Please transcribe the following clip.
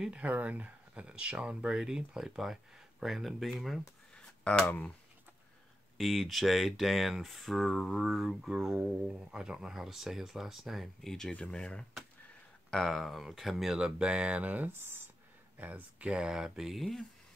Her and Sean Brady, played by Brandon Beemer. E.J. Dan Frugal, I don't know how to say his last name. E.J. DiMera. Camila Banus as Gabby.